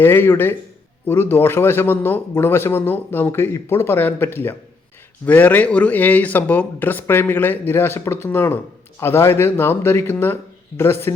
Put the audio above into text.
AIയുടെ ഒരു ദോഷവശമെന്നോ ഗുണവശമെന്നോ നമുക്ക് ഇപ്പോൾ പറയാൻ പറ്റില്ല. വേറെ ഒരു AI സംഭവം ഡ്രസ് പ്രേമികളെ നിരാശപ്പെടുത്തുന്നതാണ്. അതായത് നാം ധരിക്കുന്ന ഡ്രസ്സിന്.